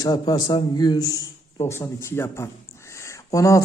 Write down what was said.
Çarparsam 192 yapar. 16.